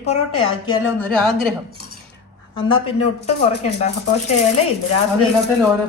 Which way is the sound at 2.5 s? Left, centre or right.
Centre.